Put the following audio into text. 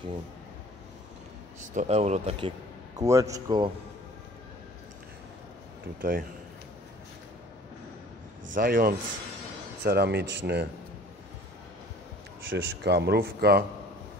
100 euro takie kółeczko. Tutaj zając ceramiczny, szyszka, mrówka.